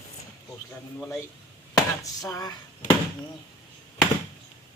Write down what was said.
Tapos lang walay atsa.